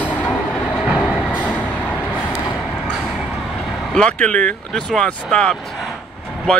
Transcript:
Luckily, this one stopped, but